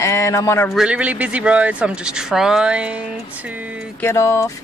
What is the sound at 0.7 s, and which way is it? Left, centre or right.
Speech, centre.